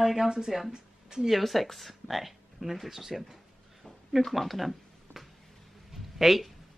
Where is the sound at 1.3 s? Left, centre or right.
Centre.